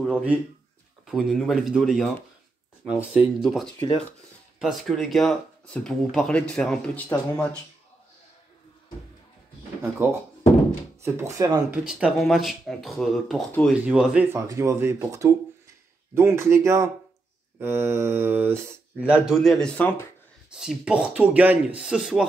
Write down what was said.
Aujourd'hui pour une nouvelle vidéo les gars. Alors c'est une vidéo particulière parce que les gars, c'est pour vous parler de faire un petit avant-match. D'accord? C'est pour faire un petit avant-match entre Porto et Rio Ave, enfin Rio Ave et Porto. Donc les gars, la donnée elle est simple. Si Porto gagne ce soir